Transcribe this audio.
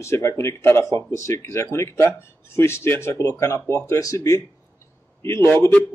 Você vai conectar da forma que você quiser conectar. Se for externo, você vai colocar na porta USB. E logo depois.